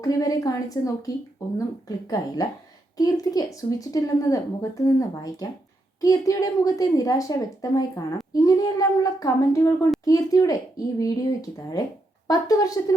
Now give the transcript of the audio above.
വരെ കാണിച്ചു നോക്കി, ഒന്നും ക്ലിക്കായില്ല. കീർത്തിക്ക് സുഖിച്ചിട്ടില്ലെന്നത് മുഖത്ത് നിന്ന് വായിക്കാം. കീർത്തിയുടെ മുഖത്തെ നിരാശ വ്യക്തമായി കാണാം. ഇങ്ങനെയെല്ലാമുള്ള കമന്റുകൾ കൊണ്ട് കീർത്തിയുടെ ഈ വീഡിയോയ്ക്ക് താഴെ 10 വർഷത്തിന്.